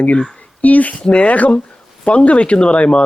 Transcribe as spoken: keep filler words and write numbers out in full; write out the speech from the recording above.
ഈ സ്നേഹം പങ്കുവെക്കുന്നവരായി മാറും.